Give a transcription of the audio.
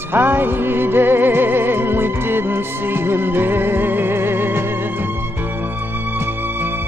Hiding, we didn't see him there.